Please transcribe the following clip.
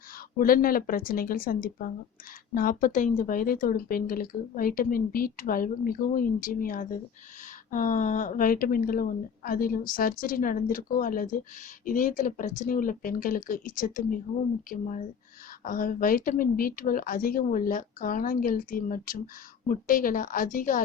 உடல்நல பிரச்சனைகள் சந்திப்பாங்க. 45 வயதை தொடும் பெண்களுக்கு வைட்டமின் B12 மிகவும் இன்றியமையாதது வைட்டமின்களில் ஒன்று. அதிலும் சர்ஜரி நடந்திருக்கோ அல்லது இதயத்தில் பிரச்சனை உள்ள பெண்களுக்கு இச்சத்து மிகவும் முக்கியமானது. ஆகவே வைட்டமின் B12 அதிகம் உள்ள காணாங்கெழுத்தி மற்றும் முட்டைகளை அதிக.